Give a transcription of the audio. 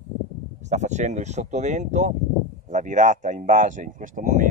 Sta facendo il sottovento, la virata in base in questo momento.